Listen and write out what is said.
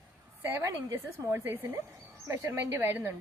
7 inches small സൈസിന് measurement വരുന്നുണ്ട്.